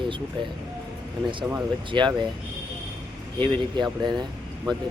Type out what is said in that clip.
છૂટે અને સમાજ વચ્ચે આવે એવી રીતે આપણે એને મદદ.